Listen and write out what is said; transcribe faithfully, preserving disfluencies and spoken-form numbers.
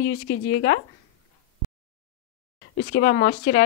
Use कीजिएगा। उसके बाद मॉइस्चराइजर।